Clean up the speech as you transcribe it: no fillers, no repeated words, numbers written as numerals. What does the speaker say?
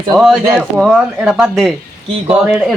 ওই যে ওহন এটা বাদ দে। কি কর?